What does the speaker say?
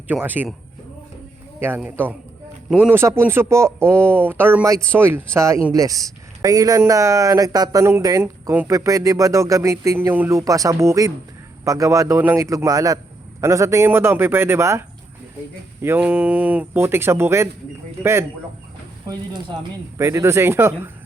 Yung asin. Yan, ito. Nuno sa punso po o termite soil sa Ingles. May ilan na nagtatanong din kung pwede ba daw gamitin yung lupa sa bukid paggawa daw ng itlog maalat. Ano sa tingin mo daw, pwede ba? Hindi pwede. Yung putik sa bukid? Hindi pwede. Ped. Pwede doon sa amin. Pwede doon sa inyo.